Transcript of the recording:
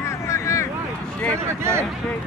Shape.